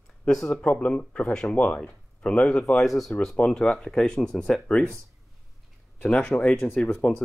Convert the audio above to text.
This is a problem profession-wide, from those advisors who respond to applications and set briefs, to national agency responses.